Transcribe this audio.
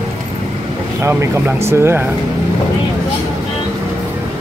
เอามีกำลังซื้อฮะ